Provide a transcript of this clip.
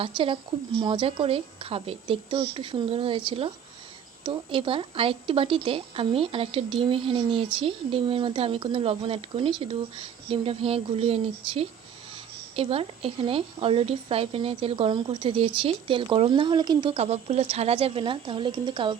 বাচ্চারা খুব মজা করে খাবে, দেখতেও একটু সুন্দর হয়েছিল। তো এবার আরেকটি বাটিতে আমি আরেকটা ডিম এখানে নিয়েছি। ডিমের মধ্যে আমি কোনো লবণ অ্যাড করিনি, শুধু ডিমটা ভেঙে গুলিয়ে নিচ্ছি। এবার এখানে অলরেডি ফ্রাই প্যানে তেল গরম করতে দিয়েছি। তেল গরম না হলে কিন্তু কাবাবগুলো ছাড়া যাবে না, তাহলে কিন্তু কাবাব।